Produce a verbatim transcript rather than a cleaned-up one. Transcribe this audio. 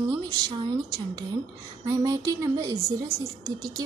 Name is Shalini Chandran. My matric number is zero six T T K.